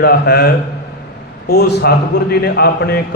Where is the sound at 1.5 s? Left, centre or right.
Left.